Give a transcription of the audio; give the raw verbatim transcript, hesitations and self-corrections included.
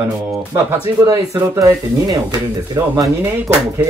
あのー、まあ、パチンコ台、スロット台ってにねん置けるんですけど、まあ、にねん以降も契